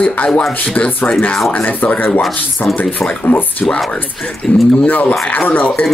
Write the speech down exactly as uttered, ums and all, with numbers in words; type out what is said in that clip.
I watched this right now and I feel like I watched something for like almost two hours. No lie. I don't know. It